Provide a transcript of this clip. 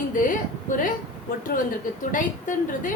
ஒரு ஒற்று வந்திருக்கு. துடைத்துன்றது.